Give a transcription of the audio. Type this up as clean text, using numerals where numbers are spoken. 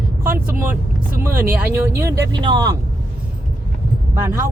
คนซุมื้อนี่อายุยืนเด้อพี่น้อง บ้านเฮา